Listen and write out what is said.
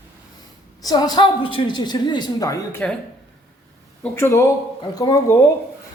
샤워 부스처리 처리되어 있습니다. 이렇게 욕조도 깔끔하고.